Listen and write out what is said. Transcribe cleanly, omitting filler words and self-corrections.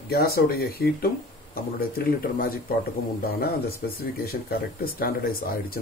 கேஸோடைய ஹீட்டும் நம்மளுடைய 3 litre magic பாட்டுக்கும் உண்டான அந்த specification correct standardise ஆயிடுச்சு.